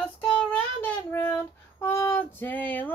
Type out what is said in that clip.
Go round and round all day long.